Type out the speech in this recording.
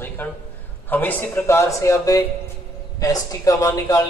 समीकरण। हम इसी प्रकार से अब ST का मान निकाल।